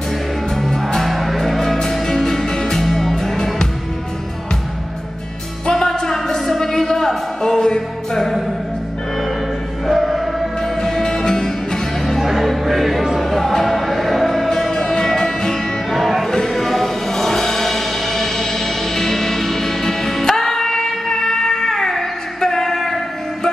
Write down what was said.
One more time for someone you love. Oh, it burns. Oh, it burns, burns, burns.